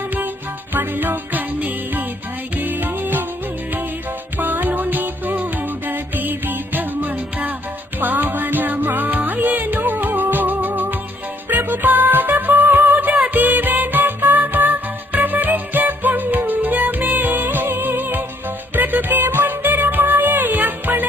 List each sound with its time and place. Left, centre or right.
0.7 s music: right
4.4 s music: right